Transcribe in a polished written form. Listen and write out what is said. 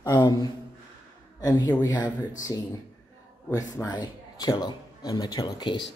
And here we have it seen with my cello and my cello case.